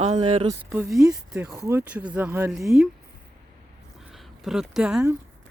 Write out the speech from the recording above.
Але розповісти хочу взагалі про те,